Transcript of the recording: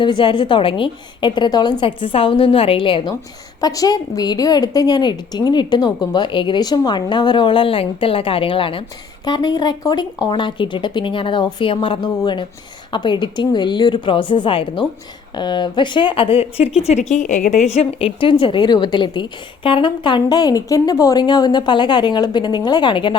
വിചാരിച്ച് തുടങ്ങി. എത്രത്തോളം സക്സസ് ആവുന്നൊന്നും അറിയില്ലായിരുന്നു. പക്ഷേ വീഡിയോ എടുത്ത് ഞാൻ എഡിറ്റിങ്ങിന് ഇട്ട് നോക്കുമ്പോൾ ഏകദേശം 1 അവറോളം ലെങ്ത്തുള്ള കാര്യങ്ങളാണ്. കാരണം ഈ റെക്കോർഡിങ് ഓൺ ആക്കിയിട്ടിട്ട് പിന്നെ ഞാനത് ഓഫ് ചെയ്യാൻ മറന്നു പോവുകയാണ്. അപ്പോൾ എഡിറ്റിംഗ് വലിയൊരു പ്രോസസ്സായിരുന്നു. പക്ഷേ അത് ചുരുക്കി ചുരുക്കി ഏകദേശം ഏറ്റവും ചെറിയ രൂപത്തിലെത്തി. കാരണം കണ്ട എനിക്ക് തന്നെ ബോറിംഗ് ആവുന്ന പല കാര്യങ്ങളും പിന്നെ നിങ്ങളെ കാണിക്കേണ്ട.